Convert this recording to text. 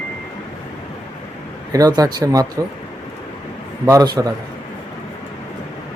এটাও থাকছে মাত্র 1200 টাকা।